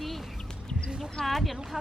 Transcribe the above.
ลูกค้าเดี๋ยวลูกค้า